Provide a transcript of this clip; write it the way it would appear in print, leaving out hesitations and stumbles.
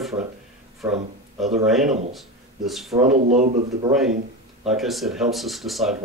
Different from other animals. This frontal lobe of the brain, like I said, helps us decide.